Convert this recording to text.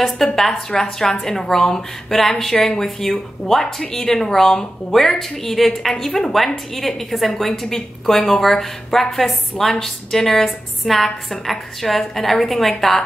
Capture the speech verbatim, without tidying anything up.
Just the best restaurants in Rome, but I'm sharing with you what to eat in Rome, where to eat it, and even when to eat it, because I'm going to be going over breakfast, lunch, dinners, snacks, some extras, and everything like that.